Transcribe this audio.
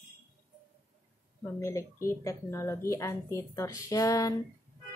Memiliki teknologi anti torsion.